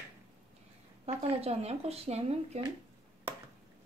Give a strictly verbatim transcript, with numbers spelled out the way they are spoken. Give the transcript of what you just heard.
Baqlajonni ham qo'shishlar ham mumkin.